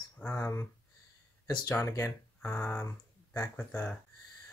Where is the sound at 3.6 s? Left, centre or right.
Left.